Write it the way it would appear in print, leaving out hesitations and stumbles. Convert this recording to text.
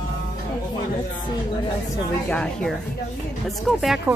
Okay, let's see what else have we got here. Let's go back over.